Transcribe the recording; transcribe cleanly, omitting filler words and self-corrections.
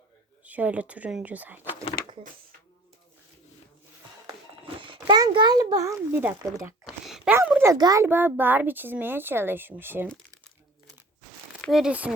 Şöyle turuncu saçlı bir kız. Ben galiba, bir dakika bir dakika. Ben burada galiba Barbie çizmeye çalışmışım. Ve resim.